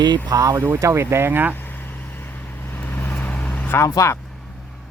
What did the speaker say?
พามาดูเจ้าเวทแดงฮะ ข้ามฟาก